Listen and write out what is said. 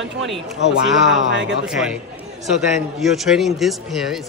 120. Oh, I'll see how high I wow. get this one. So then you're trading this pair is